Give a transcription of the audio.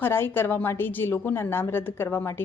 ખરાઈ કરવા માટે જે લોકોના નામ રદ કરવા માટે.